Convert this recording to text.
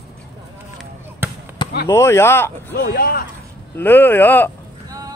Lo ya. Lo ya. Lo ya.